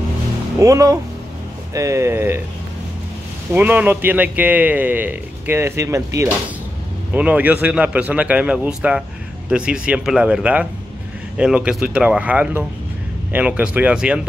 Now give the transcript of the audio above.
Uno no tiene que decir mentiras. Yo soy una persona que a mí me gusta decir siempre la verdad en lo que estoy trabajando, en lo que estoy haciendo.